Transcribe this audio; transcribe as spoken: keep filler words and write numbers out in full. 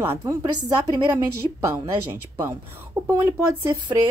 Lá, vamos precisar primeiramente de pão, né, gente? Pão. O pão, ele pode ser fresco.